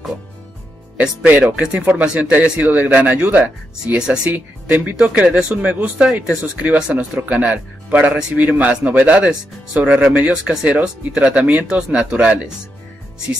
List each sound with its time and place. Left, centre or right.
1.5 s speech: centre
1.9 s speech: right
4.2 s speech: right